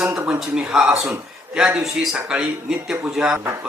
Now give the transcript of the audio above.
वसंत पंचमी हा असून त्या दिवशी सकाळी नित्यपूजा.